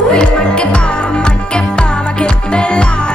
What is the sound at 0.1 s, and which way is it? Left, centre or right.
Music, left.